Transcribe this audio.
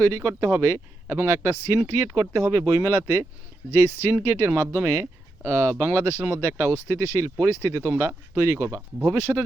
তৈরি করতে হবে এবং একটা সিন ক্রিয়েট করতে হবে বইমেলাতে, যেই সিন ক্রিয়েটের মাধ্যমে বাংলাদেশের মধ্যে একটা অস্থিতিশীল পরিস্থিতি তোমরা তৈরি করবা। ভবিষ্যতে।